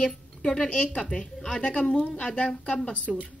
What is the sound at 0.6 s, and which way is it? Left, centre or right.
Speech, left.